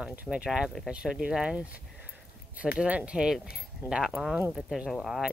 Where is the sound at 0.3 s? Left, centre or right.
Centre.